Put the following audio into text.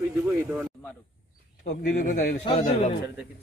দিব এই ধরনের। দিবে কোথায়?